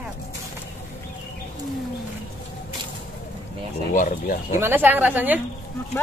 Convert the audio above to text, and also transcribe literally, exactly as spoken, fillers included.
Nih, Luar biasa. Gimana sayang rasanya?